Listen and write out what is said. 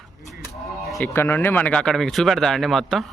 ఇక్కడ నుండి మనకి అక్కడ మీకు చూపెడతా అండి మొత్తం.